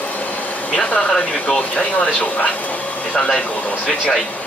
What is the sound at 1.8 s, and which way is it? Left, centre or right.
Speech, left.